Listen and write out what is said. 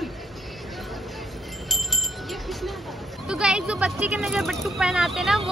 तो गाइस जो बच्चे के नजर बट्टू पहनाते ना, वो।